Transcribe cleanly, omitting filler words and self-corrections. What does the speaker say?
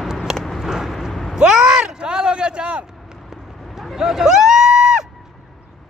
4 4 हो गया, 4।